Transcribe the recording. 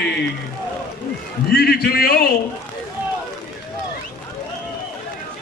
Vidite li ovo?